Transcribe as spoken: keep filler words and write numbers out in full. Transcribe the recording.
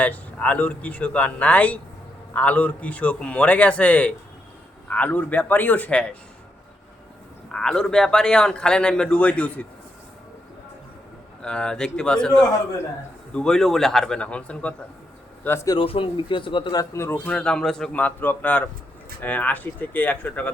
আলুর কৃষক আর নাই, আলুর কৃষক মরে গেছে, আলুর ব্যাপারীও শেষ। আলুর ব্যাপারী এখন খালে নামে ডুবাইতে উচিত। আহ, দেখতে পাচ্ছেন, ডুবাইলেও বলে হারবে না, হনসেন কথা। তো আজকে রসুন বিক্রি হচ্ছে কত করে? আজকে কিন্তু রসুনের দাম রয়েছে মাত্র আপনার আশি থেকে একশো টাকা।